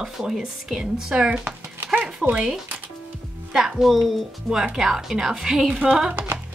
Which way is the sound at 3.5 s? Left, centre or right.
Centre.